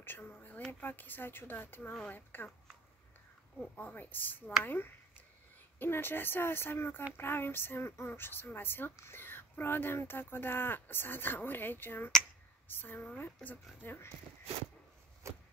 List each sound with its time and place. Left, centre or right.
0.0 s a sound: left
0.7 s speech: left
3.7 s speech: left
15.2 s wood: right